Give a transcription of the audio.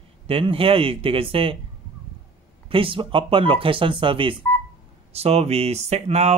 Then here they can say, please open location service. So we set now.